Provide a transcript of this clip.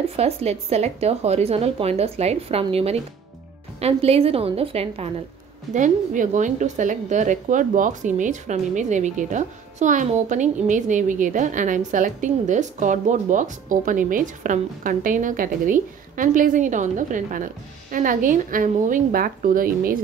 First, let's select a horizontal pointer slide from Gnumeric and place it on the front panel. Then we are going to select the required box image from Image Navigator. So I am opening Image Navigator and I am selecting this cardboard box open image from container category and placing it on the front panel. And again I am moving back to the Image